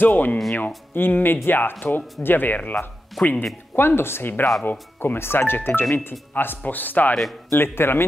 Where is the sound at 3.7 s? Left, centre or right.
Left.